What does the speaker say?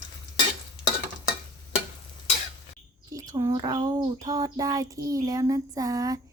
พริกของเราทอดได้ที่แล้วนะจ๊ะ